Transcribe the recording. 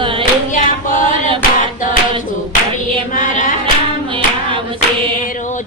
ઉગ્યા પરભાત ઝૂંપડીએ મારા રામ આવશે. રોજ.